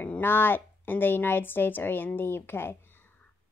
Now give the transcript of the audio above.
Not in the United States or in the UK.